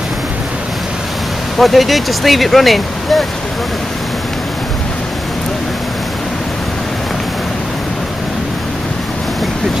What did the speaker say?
What do you do? Just leave it running? Yeah, just leave it running. Take a picture.